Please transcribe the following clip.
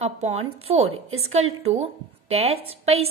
Upon 4 is equal to dash paisa.